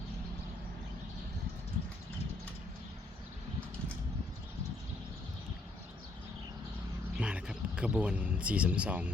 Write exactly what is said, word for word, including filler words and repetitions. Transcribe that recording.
มาแล้วครับขบวน สี่สามสอง.